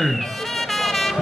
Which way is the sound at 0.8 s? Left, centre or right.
Centre.